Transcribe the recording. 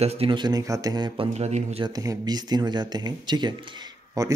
10 दिनों से नहीं खाते हैं, 15 दिन हो जाते हैं, 20 दिन हो जाते हैं, ठीक है। और।